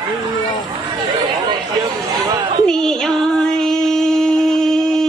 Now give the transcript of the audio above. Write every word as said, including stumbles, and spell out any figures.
Nì ơi.